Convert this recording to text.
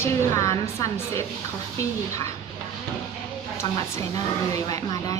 ชื่อร้าน Sunset Coffee ค่ะ จังหวัดชัยนาทเลยแวะมาได้